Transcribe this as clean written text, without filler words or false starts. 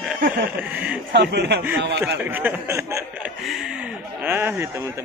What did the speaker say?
Sabaran tawakal. Ah, ini teman-teman.